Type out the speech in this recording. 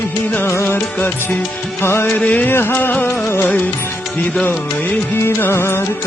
হিনার কাছে, হায় রে হায়, হৃদয় হিনার।